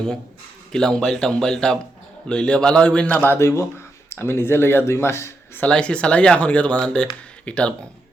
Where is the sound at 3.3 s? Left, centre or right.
Left.